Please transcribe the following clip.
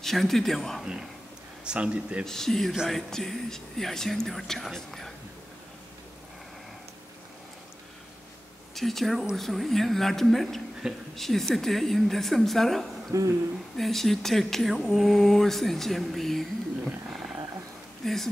Shantideva. Shantideva. She write Shantideva. Teacher also enlightenment. She sit in the samsara. Then she take care all sentient being. This.